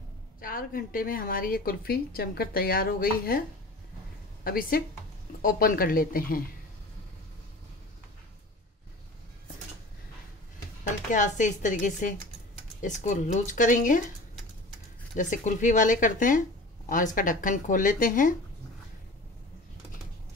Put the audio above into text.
4 घंटे में हमारी ये कुल्फ़ी जमकर तैयार हो गई है। अब इसे ओपन कर लेते हैं। हल्के हाथ से इस तरीके से इसको लूज करेंगे जैसे कुल्फ़ी वाले करते हैं, और इसका ढक्कन खोल लेते हैं।